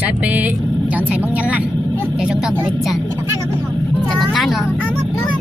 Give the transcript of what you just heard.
Cov ntxhais Hmoob Nyab Laj ces zoo nkauj npaum li cas? Cov tom qab no.